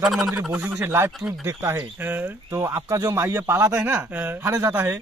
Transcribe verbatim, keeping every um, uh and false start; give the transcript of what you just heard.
प्रधानमंत्री বসে বসে लाइव प्रूफ देखता है। तो आपका जो माइया पालाता है ना, हारे जाता है।